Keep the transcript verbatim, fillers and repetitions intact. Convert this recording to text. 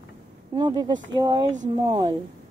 No, because you are small.